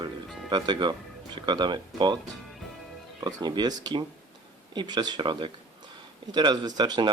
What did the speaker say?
Dlatego przekładamy pod niebieskim i przez środek. I teraz wystarczy nam.